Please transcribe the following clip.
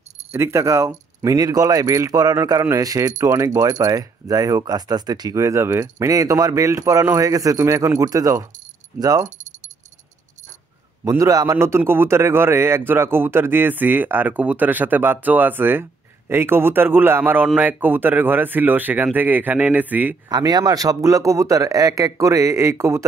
এদিক তাকাও। মিনির গলায় বেল্ট পরানোর কারণে সে একটু অনেক ভয় পায়। যাই হোক, আস্তে আস্তে ঠিক হয়ে যাবে। মিনি, তোমার বেল্ট পরানো হয়ে গেছে, তুমি এখন ঘুরতে যাও, যাও। বন্ধুরা, আমার নতুন কবুতরের ঘরে একজোড়া কবুতর দিয়েছি, আর কবুতরের সাথে বাচ্চাও আছে। এই কবুতরগুলো আমার অন্য এক কবুতরের ঘরে ছিল, সেখান থেকে এখানে এনেছি। আমি আমার সবগুলো কবুতর এক এক করে এই কবুতর।